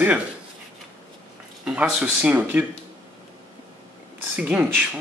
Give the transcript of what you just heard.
Um raciocínio aqui seguinte.